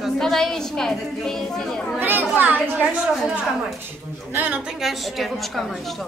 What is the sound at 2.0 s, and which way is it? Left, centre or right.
Speech, right.